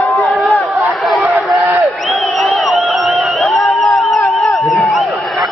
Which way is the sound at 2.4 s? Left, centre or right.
Centre.